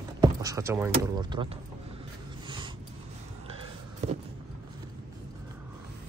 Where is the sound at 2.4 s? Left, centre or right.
Centre.